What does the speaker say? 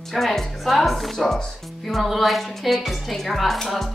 Go ahead, sauce. Some sauce. If you want a little extra kick, just take your hot sauce.